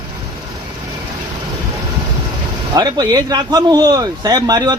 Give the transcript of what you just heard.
અરે પણ એ જ રાખવાનું હોય સાહેબ, મારી વાત.